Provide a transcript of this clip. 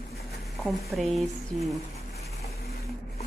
Comprei esse.